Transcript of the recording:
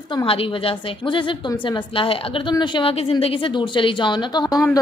तुम्हारी वजह से। मुझे सिर्फ तुमसे मसला है। अगर तुम नौशेवा की जिंदगी से दूर चली जाओ ना तो हम।